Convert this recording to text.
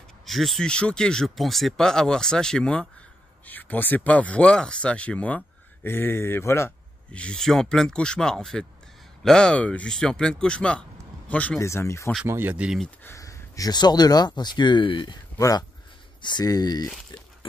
Je suis choqué, je pensais pas avoir ça chez moi. Je pensais pas voir ça chez moi. Et voilà, je suis en plein de cauchemar en fait. Là, je suis en plein de cauchemar. Franchement, les amis, franchement, il y a des limites. Je sors de là parce que, voilà, c'est...